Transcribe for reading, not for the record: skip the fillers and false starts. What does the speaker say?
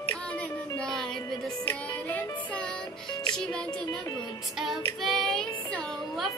On in the night with the setting sun, she went in the woods away, so.